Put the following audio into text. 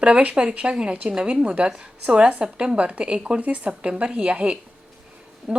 प्रवेश परीक्षा घेण्याची नवीन मुदत 16 सप्टेंबर ते 29 सप्टेंबर ही आहे.